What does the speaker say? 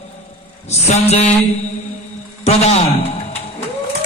Sanjay Pradhan.